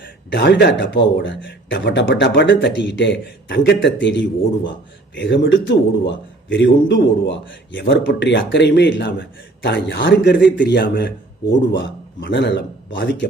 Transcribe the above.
டால்டா டப்பாவோட டப டப டபன்னு தட்டிக்கிட்டே தங்கத்தை தேடி ஓடுவா. வேகமெடுத்து ஓடுவா, வெறிகொண்டு ஓடுவா. எவர் பற்றிய அக்கறையுமே இல்லாமல் தான் யாருங்கிறதே தெரியாம ஓடுவா. மனநலம் பாதிக்க.